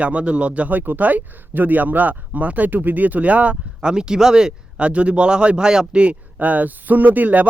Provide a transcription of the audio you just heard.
আমাদের লজ্জা হয় কোথায়? যদি আমরা মাথায় টুপি দিয়ে চলি, আমি কিভাবে, আর যদি বলা হয় ভাই আপনি সুন্নতি।